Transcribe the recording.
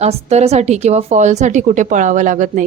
अस्तरसाठी किंवा फॉलसाठी कुठे पळावं लागत नाही.